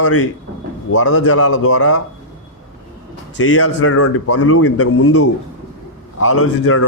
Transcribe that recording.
వరద జలాల ద్వారా చేయాల్సినటువంటి పనులు ఇంతకు ముందు ఆలోచించినటువంటి.